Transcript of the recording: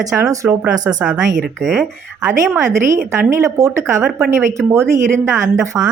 வச்சாலும் ஸ்லோ ப்ராசஸாக தான் இருக்குது. அதே மாதிரி தண்ணியில் போட்டு கவர் பண்ணி வைக்கும்போது இருந்த அந்த